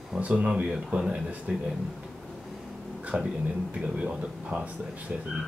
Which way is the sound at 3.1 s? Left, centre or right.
Right.